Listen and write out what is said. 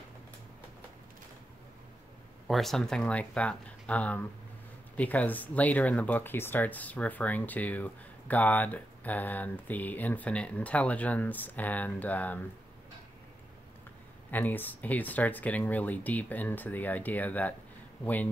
Or something like that. Because later in the book he starts referring to God and the infinite intelligence, and he starts getting really deep into the idea that when